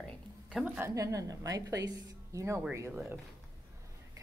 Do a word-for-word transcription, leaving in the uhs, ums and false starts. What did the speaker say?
Come on, no, no, no. My place, you know where you live.